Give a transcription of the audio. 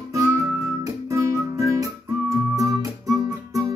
(no speech)